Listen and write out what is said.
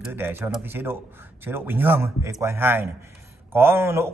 Cứ để cho nó cái chế độ bình thường thôi. Equalize 2 này. Có lỗ.